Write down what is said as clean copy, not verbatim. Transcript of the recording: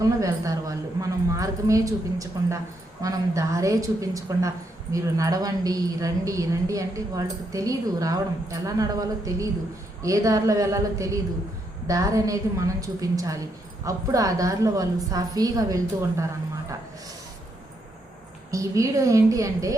వెళ్తారు వాళ్ళు. మనం మార్గమే చూపించకుండా, మనం దారే చూపించకుండా మీరు నడవండి రండి రండి అంటే వాళ్ళకు తెలీదు రావడం, ఎలా నడవాలో తెలీదు, ఏ దారిలో వెళ్ళాలో తెలీదు. దారి అనేది మనం చూపించాలి. అప్పుడు ఆ దారిలో వాళ్ళు సాఫీగా వెళ్తూ ఉంటారనమాట. ఈ వీడియో ఏంటి అంటే,